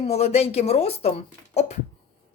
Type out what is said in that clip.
Молоденьким ростом. Оп!